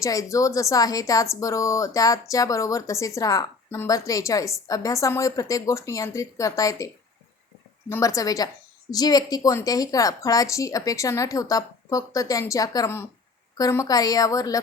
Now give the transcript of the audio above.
जो जसा आहे त्याच्याबरोबर तसेच राहा. नंबर 43, अभ्यासामुळे प्रत्येक गोष्ट नियंत्रित करता येते. नंबर 44, जी व्यक्ती कोणत्याही फळाची अपेक्षा न ठेवता फक्त त्यांच्या कर्मकार्यावर लक्ष.